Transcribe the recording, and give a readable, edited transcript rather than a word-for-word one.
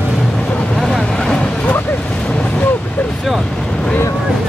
Нормально. Все, приехали.